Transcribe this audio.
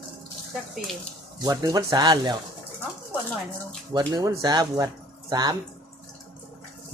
จักปี บวชหนึ่งพรรษาแล้ว เอ้าบวชหน่อยนะลูก บวชหนึ่งพรรษาบวชสาม